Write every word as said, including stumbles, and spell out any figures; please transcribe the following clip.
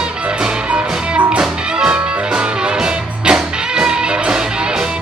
(no speech)